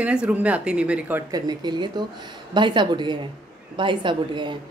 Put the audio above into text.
इस रूम में आती नहीं मैं रिकॉर्ड करने के लिए, तो भाई साहब उठ गए हैं, भाई साहब उठ गए हैं।